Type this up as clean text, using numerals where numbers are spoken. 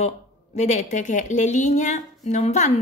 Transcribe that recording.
Vedete che le linee non vanno.